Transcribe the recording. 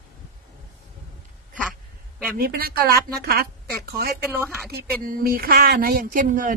ค่ะ แบบนี้พี่นาก็รับนะคะ แต่ขอให้เป็นโลหะที่เป็นมีค่านะ อย่างเช่นเงิน